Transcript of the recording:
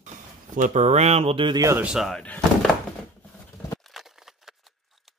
Flip her around, we'll do the other side.